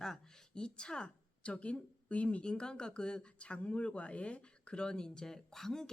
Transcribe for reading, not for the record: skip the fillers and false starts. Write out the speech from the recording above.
2차적인 의미, 인간과 그 작물과의 그런 이제 관계.